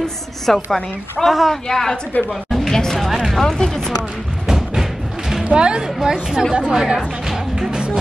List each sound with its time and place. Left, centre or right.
0.0 s a woman's voice: centre
1.7 s a woman's voice: centre
2.5 s a sound: centre
3.3 s music: centre
3.5 s a woman's voice: centre
4.5 s music: centre
5.4 s speech: right
7.7 s music: right